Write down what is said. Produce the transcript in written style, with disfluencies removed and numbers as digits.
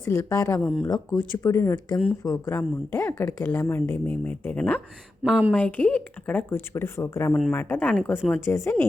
శిల్పారామంలో కూచిపూడి నృత్యం ప్రోగ్రామ్ ఉంటే అక్కడికి వెళ్ళామండి మేమైతే కనుక. మా అమ్మాయికి అక్కడ కూచిపూడి ప్రోగ్రామ్ అనమాట. దానికోసం వచ్చేసి.